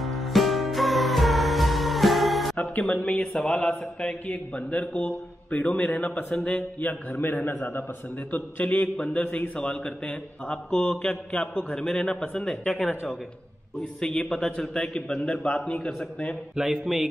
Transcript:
आपके मन में ये सवाल आ सकता है कि एक बंदर को पेड़ों में रहना पसंद है या घर में रहना ज़्यादा पसंद है। तो चलिए एक बंदर से ही सवाल करते हैं। क्या आपको घर में रहना पसंद है? क्या कहना चाहोगे? तो इससे ये पता चलता है कि बंदर बात नहीं कर सकते हैं। लाइफ में एक